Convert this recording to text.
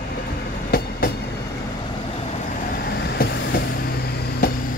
(no speech)